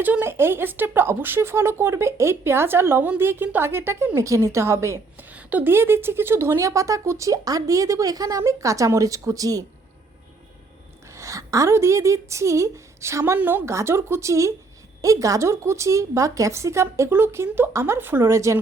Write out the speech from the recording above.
এই জন্য এই স্টেপটা অবশ্যই ফলো করবে। এই পেঁয়াজ আর লবণ দিয়ে কিন্তু আগে এটাকে মেখে নিতে হবে। তো দিয়ে দিচ্ছি কিছু ধনিয়া পাতা কুচি, আর দিয়ে দেবো এখানে আমি কাঁচামরিচ কুচি, আরও দিয়ে দিচ্ছি সামান্য গাজর কুচি। এই গাজর কুচি বা ক্যাপসিকাম এগুলো কিন্তু আমার ফ্লোরোজেন।